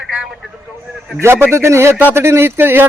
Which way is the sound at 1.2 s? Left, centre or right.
Right.